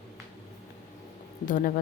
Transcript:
ধন্যবাদ।